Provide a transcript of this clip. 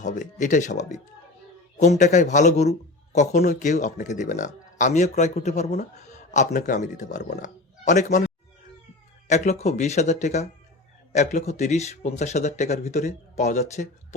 হবে, এটাই স্বাভাবিক। কম টাকায় ভালো গরু কখনো কেউ আপনাকে দেবে না। আমিও ক্রয় করতে পারবো না, আপনাকে আমি দিতে পারবো না। অনেক মানুষ 1,20,000 টাকা, 1,30,000-50,000 টাকার ভিতরে পাওয়া যাচ্ছে।